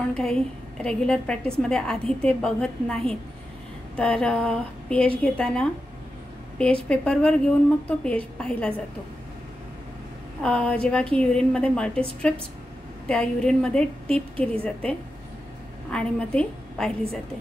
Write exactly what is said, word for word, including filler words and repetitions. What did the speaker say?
पण काही रेग्युलर प्रॅक्टिसमध्ये आधी ते बघत नाहीत, तर पी एच घेताना पी एच पेपरवर घेऊन मग तो पी एच पाहिला जातो. जेव्हा की युरिनमध्ये मल्टीस्ट्रिप्स त्या युरिनमध्ये टीप केली जाते आणि मग ते पाहिली जाते.